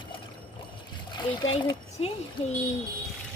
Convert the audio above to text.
এইটাই হচ্ছে এই।